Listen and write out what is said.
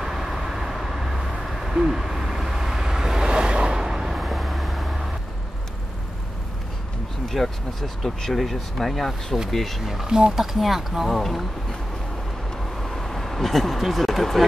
Myslím, že jak jsme se stočili, že jsme nějak souběžně. No, tak nějak, no. Chtěli zeptat.